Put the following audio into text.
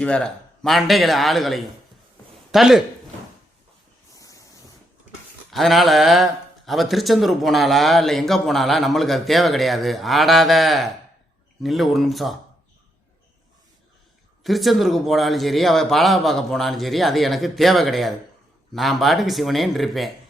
வேற மண்டைகளை ஆளுகளையும் தள்ளு. அதனால் அவள் திருச்செந்தூர் போனாளா இல்லை எங்கே போனாளா நம்மளுக்கு அது தேவை கிடையாது. ஆடாத நில்லு ஒரு நிமிஷம். திருச்செந்தூருக்கு போனாலும் சரி, அவள் பாலாவை பார்க்க போனாலும் சரி, அது எனக்கு தேவை கிடையாது. நான் பாட்டுக்கு சிவனேன்னு இருப்பேன்.